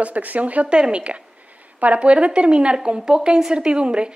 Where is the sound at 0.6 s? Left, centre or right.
Right.